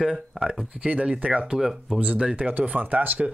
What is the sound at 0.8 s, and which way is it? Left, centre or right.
Speech, right.